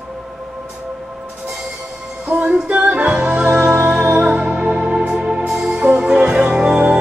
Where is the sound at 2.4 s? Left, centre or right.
Right.